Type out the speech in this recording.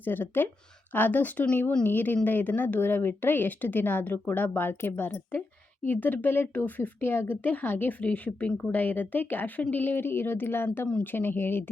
ಇರುತ್ತೆ. ಆದಷ್ಟು ನೀವು ನೀರಿಂದ ಇದನ್ನು ದೂರವಿಟ್ಟರೆ ಎಷ್ಟು ದಿನ ಆದರೂ ಕೂಡ ಬಾಳಿಕೆ ಬರುತ್ತೆ. ಇದ್ರ ಬೆಲೆ 250 ಆಗುತ್ತೆ. ಹಾಗೆ ಫ್ರೀ ಶಿಪ್ಪಿಂಗ್ ಕೂಡ ಇರುತ್ತೆ. Cash on delivery ಇರೋದಿಲ್ಲ ಅಂತ ಮುಂಚೆನೇ ಹೇಳಿದ್ದೀನಿ.